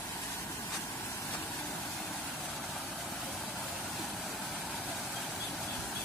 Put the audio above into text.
(no speech)